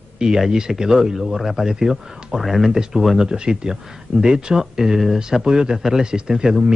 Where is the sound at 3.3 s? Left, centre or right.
Right.